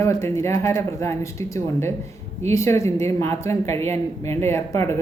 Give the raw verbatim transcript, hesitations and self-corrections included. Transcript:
മണ്ഡപത്തിൽ നിരാഹാരവ്രതം അനുഷ്ഠിച്ചുകൊണ്ട് ഈശ്വരചിന്തയിൽ മാത്രം കഴിയാൻ വേണ്ട ഏർപ്പാടുകൾ.